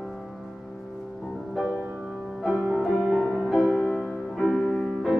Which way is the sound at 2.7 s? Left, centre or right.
Centre.